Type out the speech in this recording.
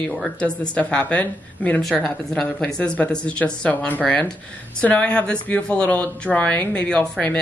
York does this stuff happen? I mean, I'm sure it happens in other places, but this is just so on brand. So now I have this beautiful little drawing. Maybe I'll frame it.